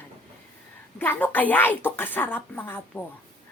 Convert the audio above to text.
Gaano kaya ito kasarap, mga po?